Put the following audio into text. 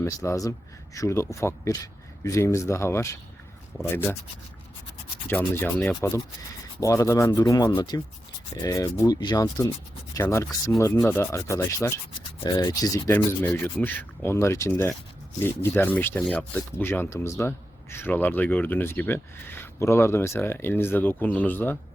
Lazım. Şurada ufak bir yüzeyimiz daha var. Orayı da canlı canlı yapalım. Bu arada ben durumu anlatayım. Bu jantın kenar kısımlarında da arkadaşlar çiziklerimiz mevcutmuş. Onlar için de bir giderme işlemi yaptık bu jantımızda. Şuralarda gördüğünüz gibi. Buralarda mesela elinizle dokunduğunuzda.